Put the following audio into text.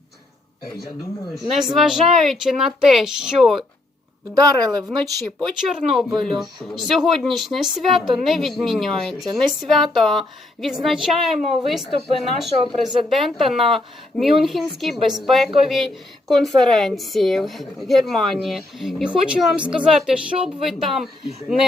Я думаю, що Незважаючи на те, що вдарили вночі по Чорнобилю, сьогоднішнє свято не відміняється. Не свято, а відзначаємо виступи нашого президента на Мюнхенській безпековій конференції в Германії. І хочу вам сказати, що б ви там не